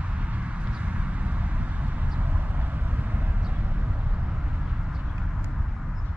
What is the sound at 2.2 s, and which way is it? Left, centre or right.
Vehicle, right.